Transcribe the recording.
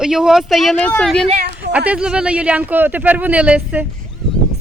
Його стає лисом він. А ти зловила Юлянку, тепер вони лиси.